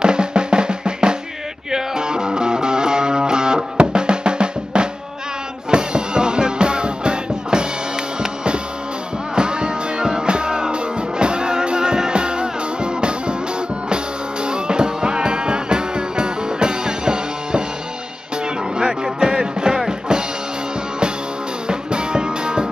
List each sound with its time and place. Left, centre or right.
0.0 s drum: right
1.7 s music: centre
9.3 s music: right
18.8 s music: centre
19.9 s drum kit: centre
21.6 s music: right